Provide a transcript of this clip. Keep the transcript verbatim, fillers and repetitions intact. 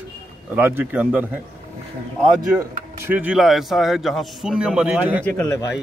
राज्य के अंदर हैं। आज छह जिला ऐसा है जहां शून्य मरीज हैं।